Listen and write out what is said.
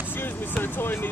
Excuse me, sir. Tory.